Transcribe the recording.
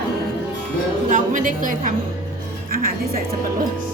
เราไม่ได้เคยทำอาหารที่ใส่สับปะรด